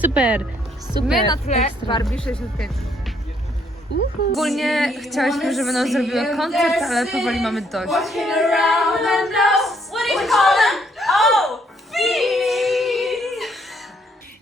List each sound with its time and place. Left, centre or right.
0.0 s speech: centre
1.3 s a woman's voice: centre
2.0 s speech: centre
4.3 s a sound: centre